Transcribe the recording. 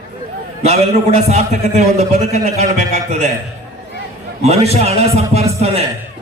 ನಾವೆಲ್ಲರೂ ಕೂಡ ಸಾರ್ಥಕತೆ ಒಂದು ಬದುಕನ್ನ ಕಾಣಬೇಕಾಗ್ತದೆ. ಮನುಷ್ಯ ಹಣ ಸಂಪಾದಿಸ್ತಾನೆ.